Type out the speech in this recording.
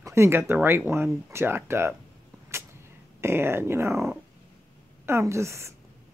You got the right one jacked up. And, you know, I'm just.